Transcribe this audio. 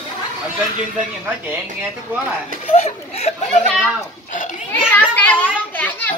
Mình xin duyên sinh gì nói chuyện nghe tức quá à. Không?